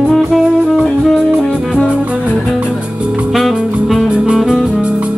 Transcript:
(no speech)